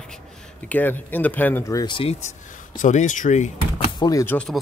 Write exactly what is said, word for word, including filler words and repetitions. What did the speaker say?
Again, independent rear seats. So these three are fully adjustable.